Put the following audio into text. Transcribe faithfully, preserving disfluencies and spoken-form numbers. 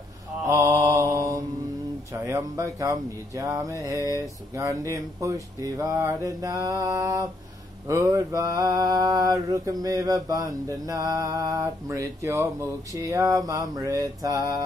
Om Trayambakam Yajamahe Sugandhim Pushtivardhanam Urvarukamiva Bandhanat Mrityo Mukshiyam Amrita.